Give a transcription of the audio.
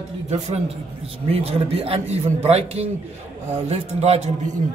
Different. It means it's going to be uneven braking. Left and right is going to be in.